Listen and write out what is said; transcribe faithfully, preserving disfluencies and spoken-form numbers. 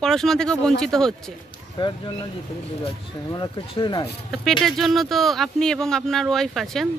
পড়াশোনা থেকেও বঞ্চিত হচ্ছে। পেট জন্য যেতে যাচ্ছে, আমরা কিছুই নাই। তো পেটের জন্য তো আপনি এবং আপনার ওয়াইফ আছেন।